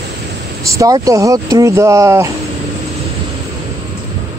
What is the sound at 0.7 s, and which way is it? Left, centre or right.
Speech, centre.